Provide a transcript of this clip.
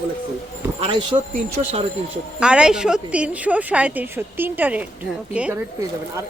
250, 300, 350। 250, 300, 350, তিনটা রেট। হ্যাঁ, তিনটা রেট পেয়ে যাবেন। আর